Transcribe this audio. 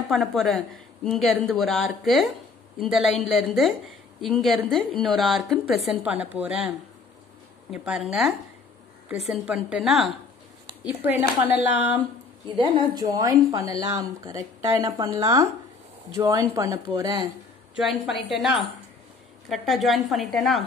பண்ண போகிறேன்? இங்கேருந்து ஒரு ஆர்க்கு, இந்த லைன்ல இருந்து இங்கேருந்து இன்னொரு ஆர்க்குன்னு ப்ரெசென்ட் பண்ண போகிறேன். இங்கே பாருங்க, ப்ரெசென்ட் பண்ணிட்டேன்னா இப்போ என்ன பண்ணலாம்? இதை நான் ஜாயின் பண்ணலாம். கரெக்டாக என்ன பண்ணலாம்? ஜாயின் பண்ண போகிறேன். ஜாயின் பண்ணிட்டேனா? கரெக்டாக ஜாயின் பண்ணிட்டேனா?